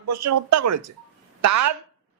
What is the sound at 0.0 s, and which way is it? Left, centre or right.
Speech, right.